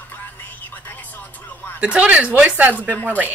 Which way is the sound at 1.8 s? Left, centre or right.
Right.